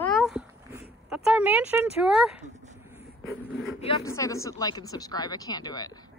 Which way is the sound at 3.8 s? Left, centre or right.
Centre.